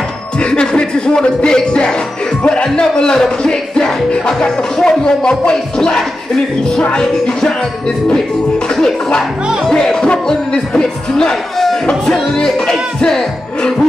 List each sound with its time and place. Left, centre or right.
0.4 s speech: centre
8.7 s speech: centre